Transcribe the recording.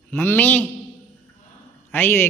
Mummy, आइयो।